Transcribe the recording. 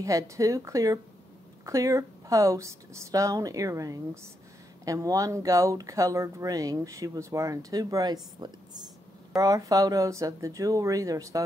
She had two clear post stone earrings and one gold colored ring. She was wearing two bracelets. There are photos of the jewelry. There's